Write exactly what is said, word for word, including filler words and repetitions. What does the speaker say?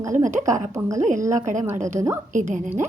ಮತ್ತು ಖಾರ ಪೊಂಗಲು ಎಲ್ಲ ಕಡೆ ಮಾಡೋದೂ ಇದೇನೇ.